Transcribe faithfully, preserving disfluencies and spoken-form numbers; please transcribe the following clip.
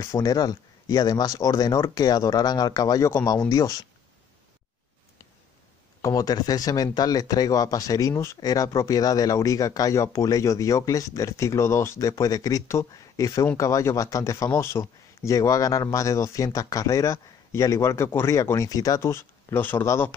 Funeral, y además ordenó que adoraran al caballo como a un dios. Como tercer semental les traigo a Passerinus, era propiedad del auriga Cayo Apuleyo Diocles del siglo segundo después de Cristo y fue un caballo bastante famoso, llegó a ganar más de doscientas carreras y, al igual que ocurría con Incitatus, los soldados.